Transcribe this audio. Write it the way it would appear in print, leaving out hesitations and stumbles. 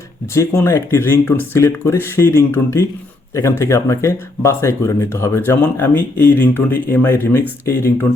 যে কোনো একটি রিংটোন সিলেক্ট করে সেই রিংটোনটি এখান থেকে আপনাকে বাছাই করে নিতে হবে। যেমন আমি এই রিংটোনটি MI remix, এই রিংটোনটি।